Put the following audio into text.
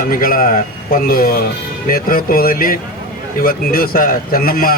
ಸ್ವಾಮಿಗಳ ಒಂದು ನೇತೃತ್ವದಲ್ಲಿ ಇವತ್ತಿನ ದಿವಸ ಚೆನ್ನಮ್ಮ.